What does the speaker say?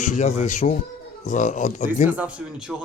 Що я зайшов за одним. Ти сказав, що він нічого.